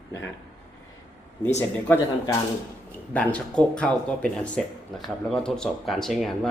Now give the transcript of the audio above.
นะฮะ นี้เสร็จเดี๋ยวก็จะทำการดันชักโครกเข้าก็เป็นอันเสร็จนะครับ แล้วก็ทดสอบการใช้งานว่า